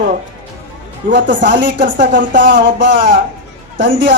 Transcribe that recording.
ಇವತ್ತು ಸಾಲಿ ಕಲಿಸ್ತಕ್ಕಂಥ ಒಬ್ಬ ತಂದೆ.